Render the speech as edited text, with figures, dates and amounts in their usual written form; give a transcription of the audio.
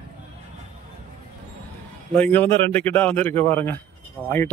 இல்லை, இங்கே வந்து 2 கிட்டா வந்து இருக்கு பாருங்க. வாங்கிட்டு.